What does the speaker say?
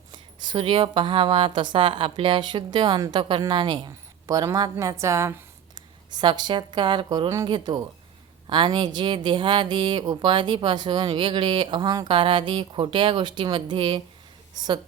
सूर्य पाहावा तसा आपल्या शुद्ध अंतःकरणाने परमात्म्याचा साक्षात्कार करून घेतो. आणि जे देहादी उपाधीपासून वेगळे अहंकारादी खोट्या गोष्टीमध्ये.